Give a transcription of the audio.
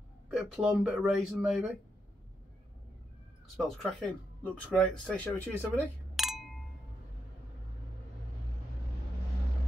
Bit of plum, bit of raisin maybe. Smells cracking, looks great. Stay shall we cheers everybody.